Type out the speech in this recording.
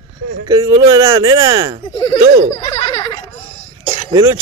Koj ua luaj na neb na. Tub, neb lub.